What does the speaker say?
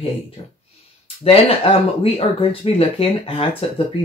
Paid. Then we are going to be looking at the people.